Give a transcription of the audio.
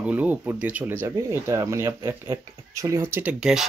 গুলো উপর দিয়ে চলে যাবে। এটা মানে অ্যাকচুয়ালি হচ্ছে এটা গ্যাস।